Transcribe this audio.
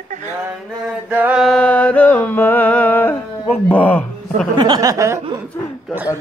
Nang nadarama. Wag ba?